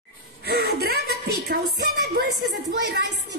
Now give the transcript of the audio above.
Draga Pika, vse najboljše za tvoj rojstni.